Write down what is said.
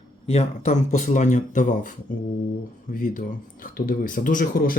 Я там посилання давав у відео, хто дивився. Дуже хороше.